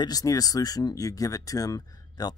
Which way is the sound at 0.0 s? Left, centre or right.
Centre.